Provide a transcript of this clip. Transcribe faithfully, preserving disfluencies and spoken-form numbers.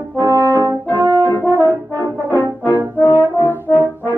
(no speech)